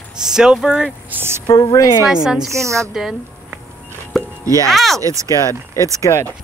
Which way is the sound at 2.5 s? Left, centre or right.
Right.